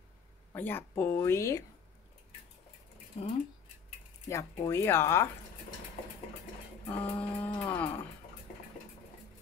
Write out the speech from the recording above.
อยากปุ๋ย อยากปุ๋ยเหรอ อ๋อ